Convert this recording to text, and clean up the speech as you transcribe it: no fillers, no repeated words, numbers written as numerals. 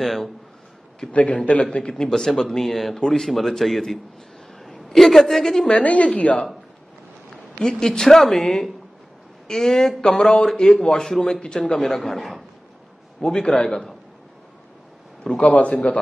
आया हूँ, कितने घंटे लगते हैं, कितनी बसें बदली हैं, थोड़ी सी मदद चाहिए थी। ये कहते हैं कि जी मैंने ये किया, ये इछरा में एक कमरा और एक वॉशरूम, एक किचन का मेरा घर था, वो भी किराए का था, फर्रुखाबाद से इनका।